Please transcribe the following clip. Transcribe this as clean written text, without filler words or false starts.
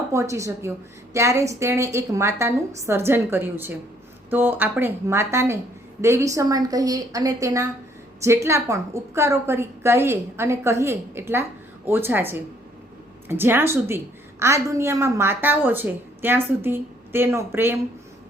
પહોંચી શક્યો ત્યારે જ તેણે એક માતાનું સર્જન કર્યું છે. તો આપણે માતાને દેવી સમાન કહીએ અને તેના જેટલા પણ ઉપકારો કરી કહીએ અને કહીએ એટલા ઓછા છે. જ્યાં સુધી આ દુનિયામાં માતાઓ છે ત્યાં સુધી તેનો પ્રેમ.